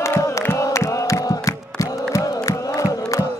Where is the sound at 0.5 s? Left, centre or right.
Left.